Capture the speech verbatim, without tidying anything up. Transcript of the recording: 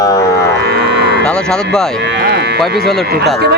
তাহলে সাদত ভাই, কয় পিস হলো টোটাল?